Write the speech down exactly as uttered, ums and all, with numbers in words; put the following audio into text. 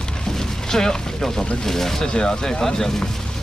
最后右手分一个，谢谢啊，这个感谢你。